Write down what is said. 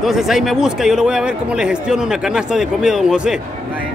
Entonces ahí me busca, yo le voy a ver cómo le gestiono una canasta de comida a don José.